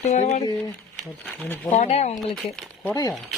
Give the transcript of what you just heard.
எனக்கு கொடை உங்களுக்கு. கொடையா?